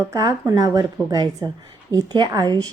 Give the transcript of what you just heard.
का कुणावर फुगायचं? इथे आयुष्य.